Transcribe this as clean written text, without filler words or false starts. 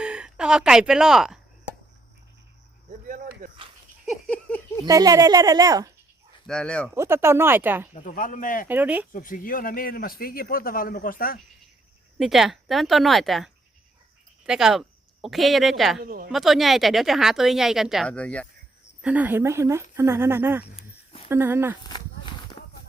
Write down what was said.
ต้องเอาไก่ไปล่อ ได้แล้วได้แล้วได้แล้ว ได้แล้ว โอ้ตาเต่าน้อยจ้ะ Να το βάλουμε ให้ดูดิ στο ψυγείο να μην μας φύγει. Πότε τα βάλουμε, Κώστα; นี่จ้ะแต่มันตัวน้อยจ้ะแต่ก็โอเคอยู่เลยจ้ะมาตัวใหญ่จ้ะเดี๋ยวจะหาตัวใหญ่กันจ้ะ Άντε, γεια. นั่นน่ะเห็นไหมเห็นไหมนั่นน่ะนั่นน่ะนั่นน่ะนั่นน่ะนั่นน่ะ